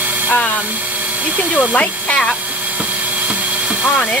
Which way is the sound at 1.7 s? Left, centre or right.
Left.